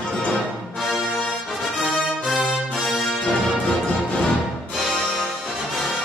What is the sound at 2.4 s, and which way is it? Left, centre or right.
Music, left.